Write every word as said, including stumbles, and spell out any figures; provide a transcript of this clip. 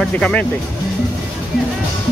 Prácticamente.